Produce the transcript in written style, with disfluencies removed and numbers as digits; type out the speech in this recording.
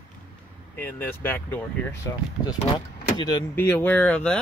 In this back door here, so just want you to be aware of that.